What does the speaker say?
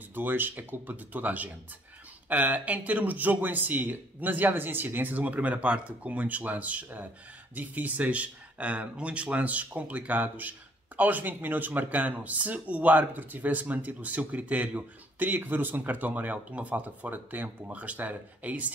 De dois, é culpa de toda a gente. Em termos de jogo em si, demasiadas incidências, uma primeira parte com muitos lances difíceis, muitos lances complicados. Aos 20 minutos, Marcano, se o árbitro tivesse mantido o seu critério, teria que ver o segundo cartão amarelo por uma falta fora de tempo, uma rasteira, aí.